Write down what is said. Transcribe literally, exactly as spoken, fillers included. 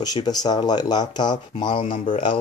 Toshiba Satellite laptop, model number L.